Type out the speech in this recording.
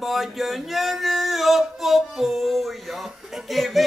Gyönyörű a popója, ki.